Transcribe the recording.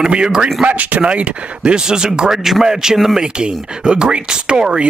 To be a great match tonight. This is a grudge match in the making. A great story.